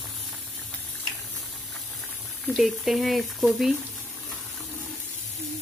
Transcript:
देखते हैं इसको भी।